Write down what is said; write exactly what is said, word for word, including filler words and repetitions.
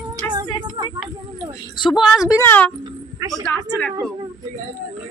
শুভ আসবি না? যাচ্ছে দেখো।